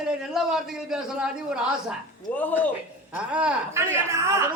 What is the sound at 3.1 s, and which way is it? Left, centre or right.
A woman's voice, centre.